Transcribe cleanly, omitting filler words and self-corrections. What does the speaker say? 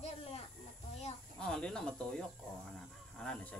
Di man na matuyok. Oh, hindi na matuyok. Oh, ana. Ana na siya.